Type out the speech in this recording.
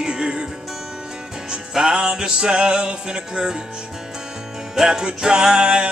She found herself in a courage that would dry.